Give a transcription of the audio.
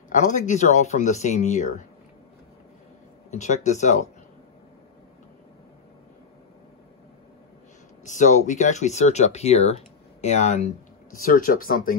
I don't think these are all from the same year. And check this out. So we can actually search up here and search up something.